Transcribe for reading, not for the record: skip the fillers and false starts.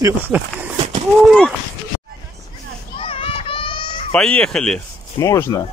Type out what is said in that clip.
Поехали! Можно.